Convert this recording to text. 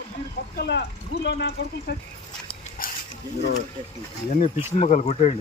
మీరు బతకల్లా ఊర్లో నా కొడుకులు. ఇవన్నీ పిచ్చి మొక్కలు కొట్టేయండి.